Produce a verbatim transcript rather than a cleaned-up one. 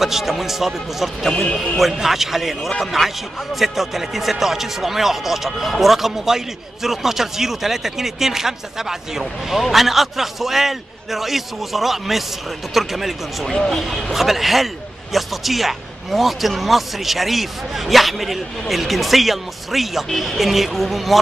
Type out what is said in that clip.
مفتش تموين سابق وزارة التموين والمعاش حاليا، ورقم معاشي ستة وتلاتين ستة وعشرين سبعمية وحداشر، ورقم موبايلي صفر اتناشر صفر تلاتة اتنين اتنين خمسة سبعة صفر. أنا اطرح سؤال لرئيس وزراء مصر الدكتور جمال الجنزوري، واخد بالك، هل يستطيع مواطن مصري شريف يحمل الجنسية المصرية ان؟